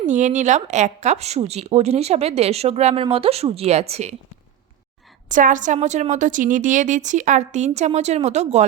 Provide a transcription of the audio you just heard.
নিয়ে নিলাম 1 কাপ সুজি, ওজন হিসাবে 150 গ্রামের মতো সুজি আছে। 4 চামচের মতো চিনি দিয়ে দিচ্ছি আর 3 চামচের মতো।